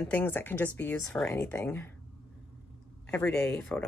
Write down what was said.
Things that can just be used for anything. Everyday photo.